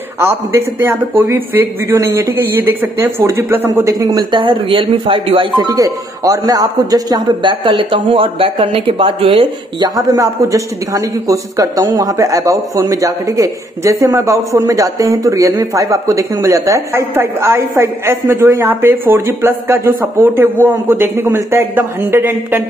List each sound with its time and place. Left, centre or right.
0.2 s a man's voice: right
4.1 s speech: right
5.7 s speech: right
9.8 s a man's voice: right
16.9 s a woman's voice: right